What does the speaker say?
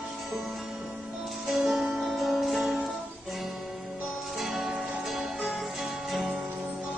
(no speech)